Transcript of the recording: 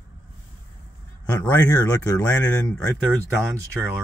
Hunt right here. Look, they're landing in. Right there is Don's trailer.